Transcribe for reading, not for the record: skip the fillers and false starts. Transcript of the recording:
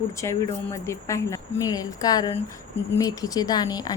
पुढच्या व्हिडिओमध्ये पाहायला मिळेल, कारण मेथीचे दाणे.